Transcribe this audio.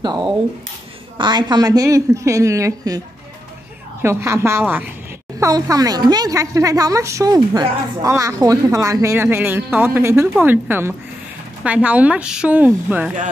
Sol. Ai, tá uma delícia o cheirinho aqui. Deixa eu acabar lá. Pão também. Gente, acho que vai dar uma chuva. Olha lá a roxa que eu lavei, lavei lençol, tem tudo por de cama. Vai dar uma chuva.